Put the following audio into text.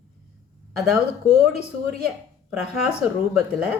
அதாவது கோடி சூரிய பிரகாச ரூபத்தில்.